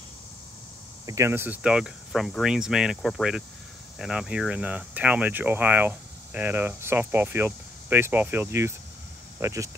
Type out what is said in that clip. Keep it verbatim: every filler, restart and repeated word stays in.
Again, this is Doug from Greensman Incorporated, and I'm here in uh, Tallmadge, Ohio, at a softball field, baseball field youth. I just